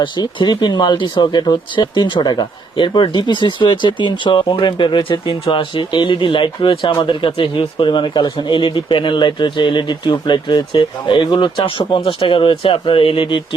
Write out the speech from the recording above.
3 pin multi socket হচ্ছে 300 টাকা। এরপর ডিপি সুইচ রয়েছে 315 এম্পিয়ার রয়েছে 380। এলইডি লাইট রয়েছে আমাদের কাছে হিউজ পরিমাণে collection. LED panel light রয়েছে, LED tube light রয়েছে, এগুলো 450 টাকা রয়েছে। আপনার এলইডি।